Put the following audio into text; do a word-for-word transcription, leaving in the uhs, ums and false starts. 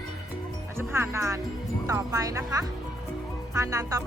เราจะผ่านด่านต่อไปนะคะ ผ่านด่านต่อ